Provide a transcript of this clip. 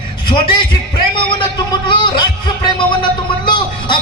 ಸ್ವದೇಶಿ ಪ್ರೇಮವನ್ನ ತುಂಬಿದ್ಲು, ರಾಷ್ಟ್ರ ಪ್ರೇಮವನ್ನ ತುಂಬಿದ್ಲು. ಆ.